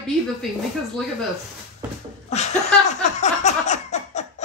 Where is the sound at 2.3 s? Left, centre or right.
Left.